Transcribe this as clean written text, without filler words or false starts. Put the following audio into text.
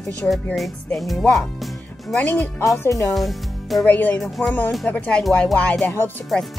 For short periods, then you walk. Running is also known for regulating the hormone peptide YY that helps suppress